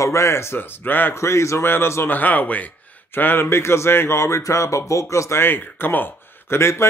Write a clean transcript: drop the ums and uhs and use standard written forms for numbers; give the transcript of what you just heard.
Harass us, drive crazy around us on the highway, trying to make us angry, already trying to provoke us to anger. Come on. Because they think